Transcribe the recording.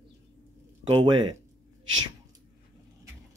Go away. Shh.